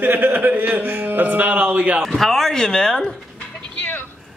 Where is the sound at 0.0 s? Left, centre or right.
Right.